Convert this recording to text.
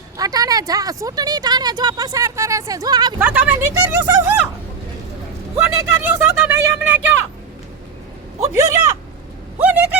અટાણે ચૂંટણી ટાણે જો પસાર કરે છે, જો આ તો તમે નીકળ્યું છો, હું નીકળ્યું છો તમે એમને કયો ઊભ્યું રહ્યો, હું નીકળ્યું.